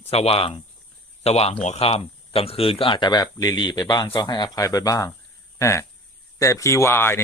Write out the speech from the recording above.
สว่าง สว่างหัวค่ำกลางคืนก็อาจจะแบบหรี่ๆไปบ้างก็ให้อภัยไปบ้าง แต่ PY